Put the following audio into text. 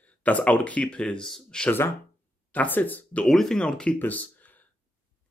That I would keep is Shazam. That's it. The only thing I would keep is